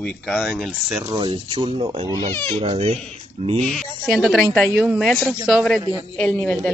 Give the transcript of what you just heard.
Ubicada en el Cerro El Chulo, en una altura de 1131 metros sobre el nivel del